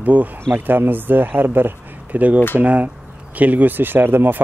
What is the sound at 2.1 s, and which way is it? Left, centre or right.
Speech, right.